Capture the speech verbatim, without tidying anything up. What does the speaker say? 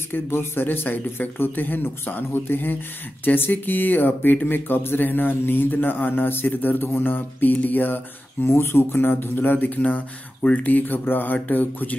इसके बहुत सारे साइड इफ़ेक्ट होते हैं, नुकसान होते हैं, जैसे कि पेट में कब्ज़ रहना, नींद ना आना, सिर दर्द होना, पीलिया, मुंह सूखना, धुंधला दिखना, उल्टी, घबराहट, खुजली।